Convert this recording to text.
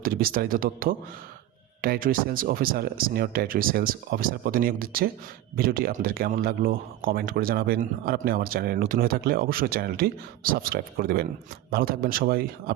বিস্তারিত তথ্য। Territory sales officer, senior territory sales officer পদে নিয়োগ দিচ্ছে। ভিডিওটি আপনাদের কেমন লাগলো কমেন্ট করে জানাবেন। আর আপনি আমার চ্যানেলে নতুন হয়ে থাকলে অবশ্যই চ্যানেলটি সাবস্ক্রাইব করে দেবেন। ভালো থাকবেন সবাই।